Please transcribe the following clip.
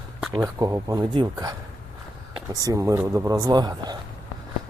Легкого понеділка. Усім миру, добра, злагоди.